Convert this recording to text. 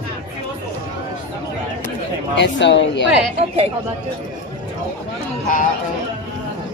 And so, yeah. Okay.